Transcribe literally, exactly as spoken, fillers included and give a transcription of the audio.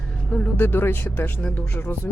Ну, люди, до речі, теж не дуже розуміють.